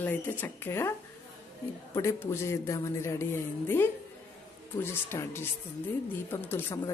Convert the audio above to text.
అయితే చక్కగా ఇప్పుడే పూజ చేద్దామని రెడీ అయింది. పూజ స్టార్ట్ చేస్తుంది. దీపం తులసమ్మ.